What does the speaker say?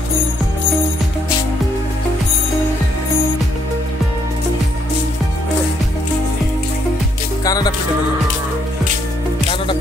Canada ফেটে ফেললাম, Canada.